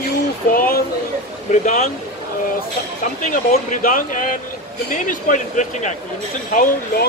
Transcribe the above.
You for Mridang, something about Mridang, and the name is quite interesting actually. Since how long